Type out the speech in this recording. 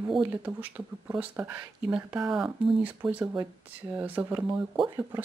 Для того, чтобы просто иногда, ну, не использовать заварной кофе, просто.